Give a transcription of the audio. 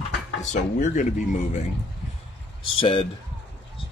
So we're going to be moving said